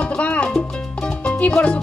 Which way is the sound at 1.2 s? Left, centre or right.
Left.